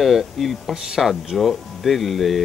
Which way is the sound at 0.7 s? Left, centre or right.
Right.